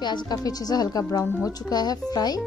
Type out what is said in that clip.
प्याज काफ़ी अच्छे से हल्का ब्राउन हो चुका है फ्राई।